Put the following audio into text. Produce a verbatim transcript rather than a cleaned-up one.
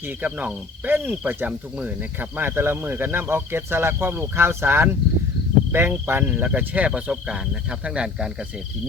พี่กับน้องเป็นประจำทุกมือนะครับ มาแต่ละมือก็นำเอาเก็บสาระความรู้ข่าวสาร แบ่งปันแล้วก็แชร์ประสบการณ์นะครับทางด้านการเกษตรที่